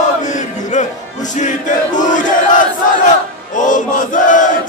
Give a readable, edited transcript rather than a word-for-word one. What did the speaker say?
Bir güne bu şiddet bu celal sana olmaz.